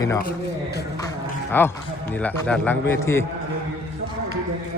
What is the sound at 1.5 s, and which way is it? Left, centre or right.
A man's voice, centre.